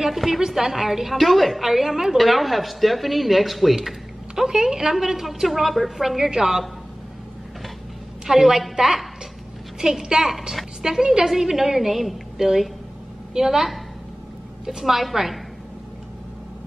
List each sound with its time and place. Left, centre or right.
0.1 s a woman's voice: centre
1.1 s a woman's voice: centre
2.1 s speech: centre
4.4 s a woman's voice: centre
8.3 s a woman's voice: centre
9.8 s a woman's voice: centre
14.7 s a woman's voice: centre